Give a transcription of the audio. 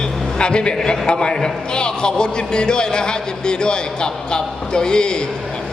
อ่ะพี่เบสครับเอาไมค์ครับ ก็ขอบคุณยินดีด้วยนะฮะยินดีด้วยกับโจอี้